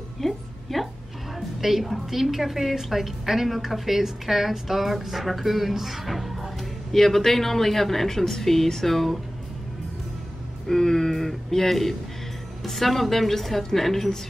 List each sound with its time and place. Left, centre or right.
0.2 s music: centre
1.6 s a woman's voice: centre
6.9 s speech: centre
10.7 s speech: centre